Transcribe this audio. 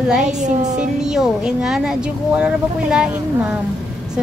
Walay sinsilyo. Ingana jud ko, wala ra ba ko'y lain, ma'am. So